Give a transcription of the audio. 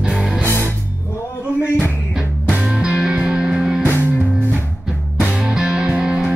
Over me.